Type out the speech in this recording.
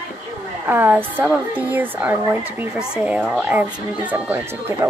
Some of these are going to be for sale, and some of these I'm going to give